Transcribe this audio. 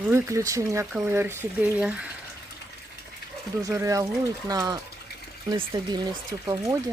Виключення, коли орхідеї дуже реагують на нестабільність у погоді.